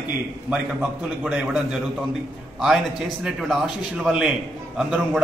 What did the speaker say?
మరి ఇక్కడ భక్తులకు కూడా ఇవ్వడం జరుగుతుంది. ఆయన చేసినటువంటి ఆశీస్సుల వల్లే అందరం కూడా.